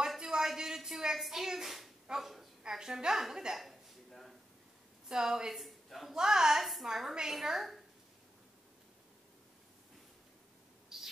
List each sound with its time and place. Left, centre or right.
0.0 s a sound: centre
5.0 s a woman's voice: centre
10.9 s bird: centre